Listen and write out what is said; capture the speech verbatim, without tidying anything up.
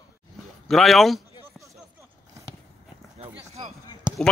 Grają.